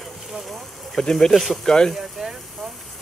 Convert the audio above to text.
Warum? Bei dem Wetter ist doch geil. Ja, gell? Komm.